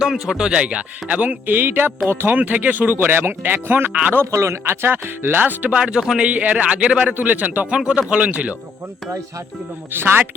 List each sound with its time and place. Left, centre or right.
0.0 s speech: centre; by 1.4 s right
1.5 s speech: right
4.3 s speech: right
4.6 s speech: right
5.7 s speech: centre
7.1 s speech: right
7.9 s speech: right
9.9 s speech: right